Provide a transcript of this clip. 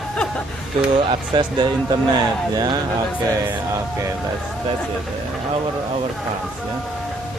To access the internet, ya. Okay, that's it. Our funds, ya.